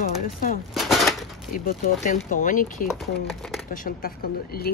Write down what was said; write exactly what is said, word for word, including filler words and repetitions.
Olha só. E botou Pentonic com... Tô achando que tá ficando lindo.